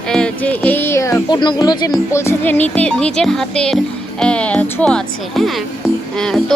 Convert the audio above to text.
যে এই পণ্যগুলো যে বলছে যে নিজের হাতের ছোঁয়া আছে, হ্যাঁ, তো।